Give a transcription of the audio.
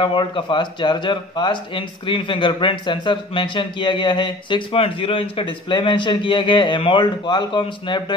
Volt का fast charger, fast in screen fingerprint sensor mention किया गया है। 6.0 इंच का डिस्प्ले मेंशन किया गया है। AMOLED Qualcomm Snapdragon।